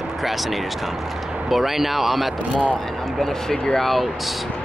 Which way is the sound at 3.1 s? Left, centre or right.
Centre.